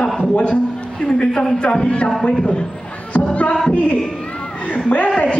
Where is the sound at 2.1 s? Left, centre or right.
Centre.